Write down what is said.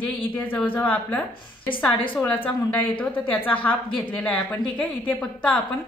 इथे जवळजवळ आपलं 16.5चा मुंडा येतो, तर त्याचा हाफ घेतलेला आहे आपण, ठीक आहे. इथे फक्त आपण